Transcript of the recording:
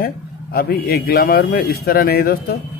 अभी एक ग्लैमर में इस तरह नहीं दोस्तों।